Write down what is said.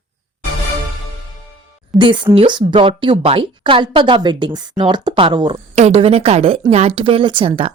This news brought you by Kalpaka Weddings, North Paravur. Edavanakkad ഞാറ്റുവേല ചന്ത.